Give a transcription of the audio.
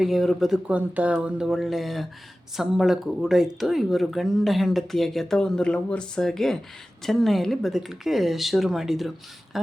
ಇವರು ಬದುಕುವಂಥ ಒಂದು ಒಳ್ಳೆಯ ಸಂಬಳ ಕೂಡ ಇತ್ತು. ಇವರು ಗಂಡ ಹೆಂಡತಿಯಾಗಿ ಅಥವಾ ಒಂದು ಲವ್ವರ್ಸಾಗಿ ಚೆನ್ನೈಯಲ್ಲಿ ಬದುಕಲಿಕ್ಕೆ ಶುರು ಮಾಡಿದರು.